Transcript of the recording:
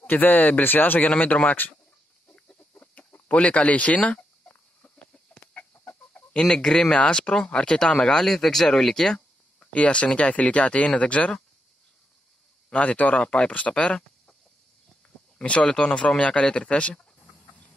Και δεν πλησιάζω για να μην τρομάξει. Πολύ καλή χήνα. Είναι γκρι με άσπρο, αρκετά μεγάλη, δεν ξέρω ηλικία. Ή αρσενικιά ή θηλυκιά τι είναι, δεν ξέρω. Να δει τώρα πάει προς τα πέρα. Μισό λεπτό να βρω μια καλύτερη θέση.